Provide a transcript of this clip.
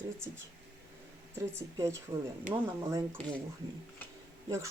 30-35 хвилин, но на маленькому вогні. Якщо